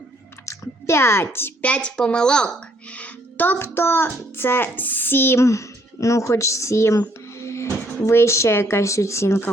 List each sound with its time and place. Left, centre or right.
0.4 s speech: left
1.6 s a woman's voice: centre
2.9 s music: left
3.6 s music: left
5.4 s speech: left
7.3 s music: left
8.0 s speech: left